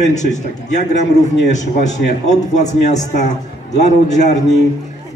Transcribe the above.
Wręczyć taki diagram również właśnie od władz miasta dla lodziarni.